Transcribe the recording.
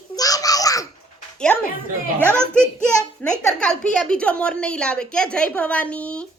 એમ વ્યવસ્થિત કે, નહીતર કાલ ફિયા બીજો મોર નહીં લાવે. કે જય ભવાની.